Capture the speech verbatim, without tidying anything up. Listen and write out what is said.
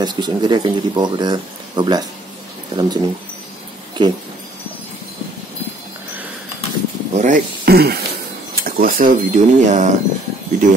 Squeeze angle dia akan jadi bawah pada dua belas dalam macam ni. Okay. Alright. Aku rasa video ni uh, video.